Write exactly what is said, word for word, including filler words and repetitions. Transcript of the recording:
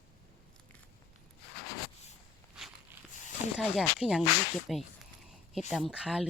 ทำท่ายากคือหยังนี่เก็บไป เห็ดดำขาเห